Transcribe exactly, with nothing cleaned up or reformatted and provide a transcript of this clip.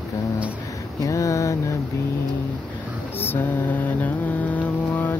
Ya Nabi, salam.